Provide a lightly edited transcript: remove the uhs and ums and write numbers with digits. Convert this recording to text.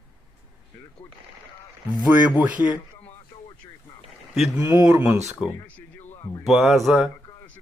Вибухи під Мурманськом. База.